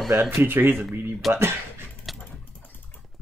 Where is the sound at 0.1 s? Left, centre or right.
Right.